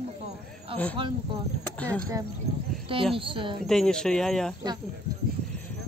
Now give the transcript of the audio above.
Aus Holmegård. Der dänische. Dänische, ja. Ja.